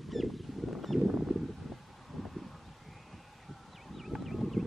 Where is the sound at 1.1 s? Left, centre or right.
Centre.